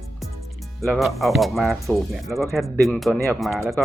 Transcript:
แล้วก็เอาออกมาสูบเนี่ย แล้วก็แค่ดึงตัวนี้ออกมาแล้วก็